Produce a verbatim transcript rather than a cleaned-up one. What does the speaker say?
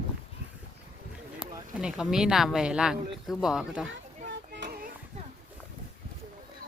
อันนี้เขามีน้ำไว้ล้างคือบอกจ้ะ